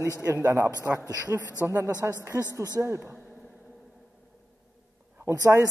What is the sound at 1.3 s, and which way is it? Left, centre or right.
Speech, right.